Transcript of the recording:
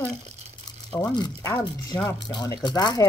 Oh, I've jumped on it because I